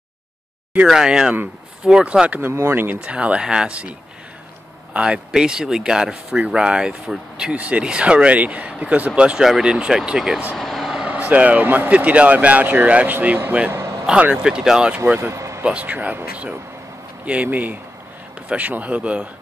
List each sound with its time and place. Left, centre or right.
0.8 s speech: centre
2.7 s speech: right
3.0 s speech: centre
4.9 s speech: centre
7.5 s speech: right; by 10.4 s centre
10.6 s vehicle: centre
11.1 s speech: right
13.7 s a sound: right
14.2 s speech: centre
15.3 s vehicle: right
15.6 s speech: right
17.3 s speech: right